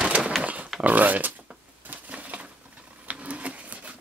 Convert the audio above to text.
Alright.